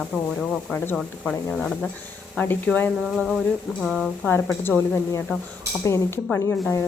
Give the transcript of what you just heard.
അപ്പോൾ ഓരോ കൊക്കോയുടെ ചോട്ടിൽ കൂടെ ഇങ്ങനെ നടന്ന് അടിക്കുക എന്നുള്ളത് ഒരു ഭാരപ്പെട്ട ജോലി തന്നെയാണ് കേട്ടോ. അപ്പോൾ എനിക്കും പണിയുണ്ടായിരുന്നു.